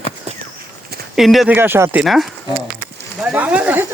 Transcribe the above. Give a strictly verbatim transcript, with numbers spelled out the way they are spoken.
India থেকে আসা হাতি না?